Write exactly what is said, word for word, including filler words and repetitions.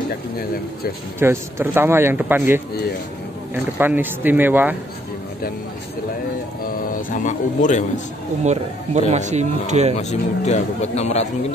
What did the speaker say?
Kakinya yang jos. Jos, terutama yang depan nggih. Iya. Yang depan istimewa. Istimewa dan istilahnya uh, sama umur ya, Mas. Umur umur ya, masih muda. Uh, masih muda, bobot enam ratus mungkin.